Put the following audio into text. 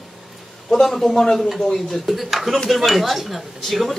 그다음에 돈 많은 애들 운동이 이제 그놈들만 했지. 좋아하시나 보다. 지금은.